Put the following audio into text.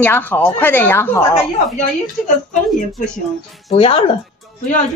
养好，快点养好。还要不要？因为这个松紧不行。不要了，不要。